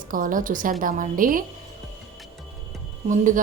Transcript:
చేసుకోవాలో చూసేద్దామండి. ముందుగా